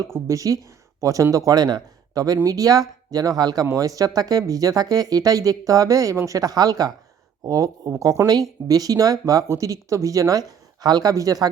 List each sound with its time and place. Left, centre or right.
0.1 s speech: right